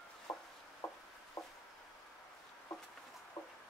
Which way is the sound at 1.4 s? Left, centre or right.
Left.